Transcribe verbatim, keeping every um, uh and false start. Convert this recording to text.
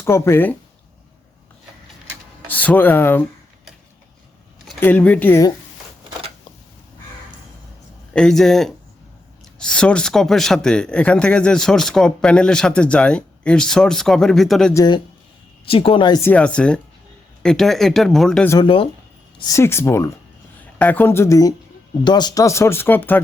কপে LBT এই যে source কপের সাথে, এখান থেকে যে সোর্স কপ প্যানেলের সাথে যায়, এর সোর্স কপের ভিতরে যে চিকন আইসি আছে, এটা এটার ভোল্টেজ হলো সিক্স ভোল্ট। এখন যদি দশটা সোর্স কপ থাকে।